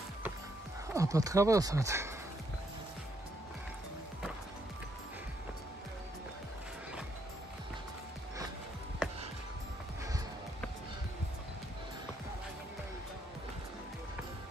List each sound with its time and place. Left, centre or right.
0.9 s speech: centre